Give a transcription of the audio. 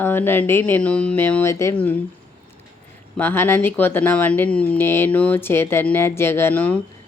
అవునండి, మేమైతే మహానందికి పోతున్నామండి. నేను, చైతన్య, జగను.